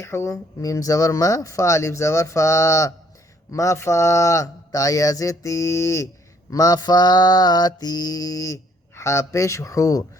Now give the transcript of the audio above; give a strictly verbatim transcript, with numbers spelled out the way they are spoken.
হু, মিম জবর মা, ফা আলিফ জবর ফা, মা ফা, তায়াজে তি, মা ফা তি, হা পেশ হু।